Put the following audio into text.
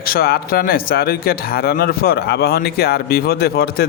108 রানে 4 উইকেট হারানোর পর আবাহনীকে আর বিপদে পড়তে